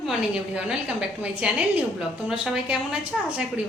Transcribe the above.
Morning everyone, welcome back to my channel new blog. তোমরা সবাই কেমন আছো? আশা করি।